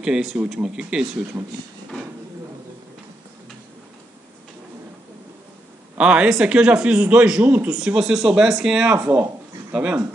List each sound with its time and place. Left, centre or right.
0.0 s a man's voice: centre
5.9 s a man's voice: centre
8.9 s speech: right
9.7 s speech: centre